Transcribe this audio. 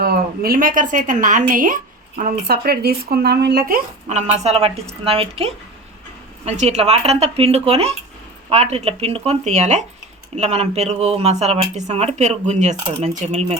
Mill makers అయితే నాన్నయ్యి మనం separate తీసుకుందాం. వీళ్ళకి మనం మసాలా పట్టించుకుందాం. వీటికి మంచిగా ఇట్లా వాటర్ అంతా పిండుకొని, వాటర్ ఇట్లా పిండుకొని తీయాలి. ఇట్లా మనం పెరుగు మసాలా పట్టిస్తాం కాబట్టి పెరుగు గుంజేస్తుంది మంచిగా మిల్ మేకర్.